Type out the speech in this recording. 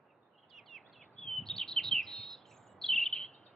(no speech)